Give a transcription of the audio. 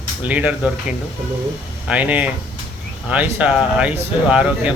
Leader దొరికిండు. ఆయనే ఆయుష్ ఆరోగ్యం.